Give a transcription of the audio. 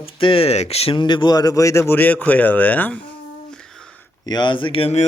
Yaptık. Şimdi bu arabayı da buraya koyalım. Yağız'ı gömüyor.